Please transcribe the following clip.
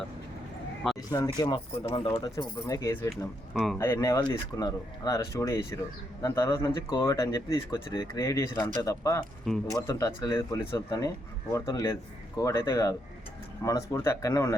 చేసినందుకే మాకు కొంతమంది డౌట్ వచ్చి ముగ్గురు మీద కేసు పెట్టినాం. అది ఎన్ఐ వాళ్ళు తీసుకున్నారు, అలా అరెస్ట్ కూడా చేసారు. దాని తర్వాత నుంచి కోవిడ్ అని చెప్పి తీసుకొచ్చారు. క్రియేట్ చేసారు అంతే తప్ప ఎవరితో టచ్ లేదు, పోలీసు వాళ్ళతో ఎవరితో లేదు. కోవిడ్ అయితే కాదు, మనస్ఫూర్తి అక్కడనే ఉన్నది.